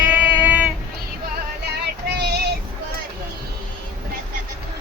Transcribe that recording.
ड्रेसवरी.